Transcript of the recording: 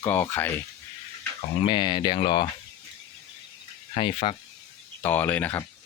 ก็ไข่ ของแม่แดงรอ ให้ฟัก ต่อเลยนะครับ